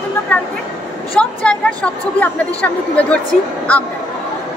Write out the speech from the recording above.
বিভিন্ন প্রান্তে সব জায়গার সব ছবি আপনাদের সামনে তুলে ধরছি আমরা।